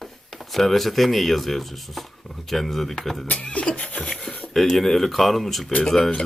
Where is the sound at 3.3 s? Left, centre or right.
Left.